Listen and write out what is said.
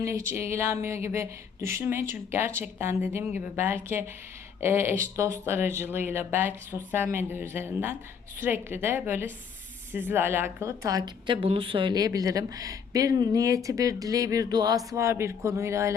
Hiç ilgilenmiyor gibi düşünmeyin. Çünkü gerçekten dediğim gibi belki eş dost aracılığıyla, belki sosyal medya üzerinden sürekli de böyle sizle alakalı takipte, bunu söyleyebilirim. Bir niyeti, bir dileği, bir duası var bir konuyla.